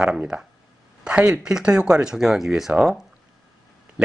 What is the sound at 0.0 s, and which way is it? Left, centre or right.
Speech, centre.